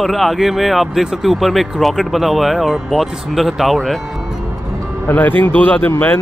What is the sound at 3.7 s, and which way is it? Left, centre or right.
Speech, centre.